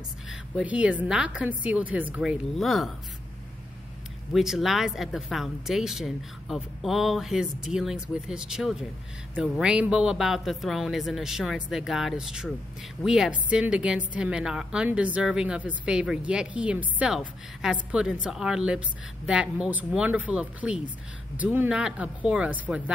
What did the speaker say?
But he has not concealed his great love, which lies at the foundation of all his dealings with his children. The rainbow about the throne is an assurance that God is true. We have sinned against him and are undeserving of his favor, yet he himself has put into our lips that most wonderful of pleas. Do not abhor us, for